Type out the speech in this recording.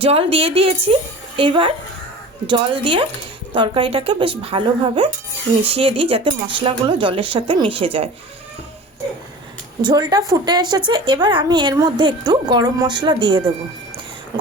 জল দিয়ে দিয়েছি। এবার জল দিয়ে তরকারিটাকে বেশ ভালোভাবে মিশিয়ে দিই, যাতে মশলাগুলো জলের সাথে মিশে যায়। ঝোলটা ফুটে এসেছে। এবার আমি এর মধ্যে একটু গরম মশলা দিয়ে দেবো।